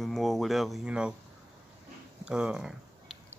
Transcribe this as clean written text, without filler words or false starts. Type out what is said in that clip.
More whatever, you know.